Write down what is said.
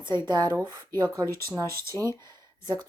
Darów i okoliczności, za